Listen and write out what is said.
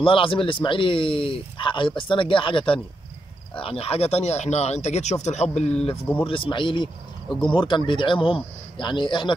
والله العظيم الإسماعيلي هيبقى السنة الجاية حاجة تانية، يعني حاجة تانية. انت جيت شفت الحب اللي في جمهور الإسماعيلي، الجمهور كان بيدعمهم. يعني إحنا.